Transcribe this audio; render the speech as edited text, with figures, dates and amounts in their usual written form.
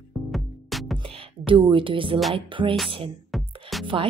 Do it with light pressing. 5